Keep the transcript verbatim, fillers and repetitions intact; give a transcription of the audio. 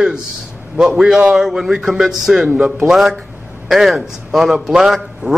Is what we are when we commit sin, a black ant on a black